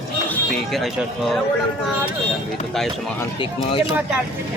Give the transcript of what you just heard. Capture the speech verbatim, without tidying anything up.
Speaker ay so, so yan, dito tayo sa mga antique mga guys.